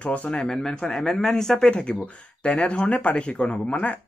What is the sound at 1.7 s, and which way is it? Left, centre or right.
Speech, left.